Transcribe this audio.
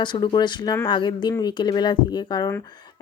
শুরু করেছিলাম আগের দিন বিকেলবেলা থেকে, কারণ।